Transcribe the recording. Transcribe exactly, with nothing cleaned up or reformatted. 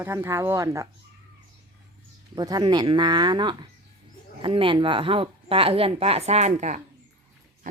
ท่านทาวรดอก บ่ท่านแน่นหนาเนาะ ท่านแม่นว่าเฮาปะเฮือนปะซ่านกะ